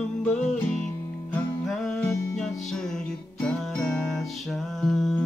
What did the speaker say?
Memberi hangatnya sejuta rasa.